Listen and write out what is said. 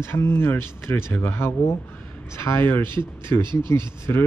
3열 시트를 제거하고 4열 시트, sinking 시트를.